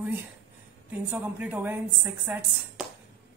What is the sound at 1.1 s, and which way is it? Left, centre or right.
A woman's voice, centre.